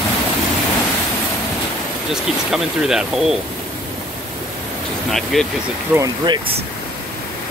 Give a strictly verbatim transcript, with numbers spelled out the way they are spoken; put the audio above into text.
It just keeps coming through that hole, which is not good because they're throwing bricks.